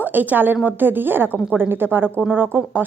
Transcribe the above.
এই চালের মধ্যে দিয়ে এরকম করে নিতে পারো, কোনো রকম।